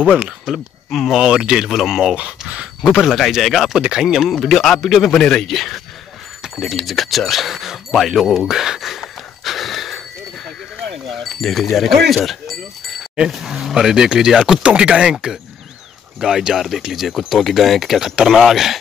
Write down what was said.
गोबर मतलब मोर जेल बोलो मौ गोबर लगाया जाएगा, आपको दिखाएंगे हम वीडियो, आप वीडियो में बने रहिए। देख लीजिए खच्चर भाई लोग, देख लीजिए यार खच्चर। अरे देख लीजिए यार कुत्तों की गैंग, गाय जार देख लीजिए कुत्तों की गैंग क्या खतरनाक है।